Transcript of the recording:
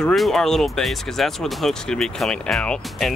Through our little base, because that's where the hook's going to be coming out. And